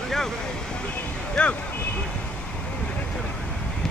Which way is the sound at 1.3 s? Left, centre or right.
Left.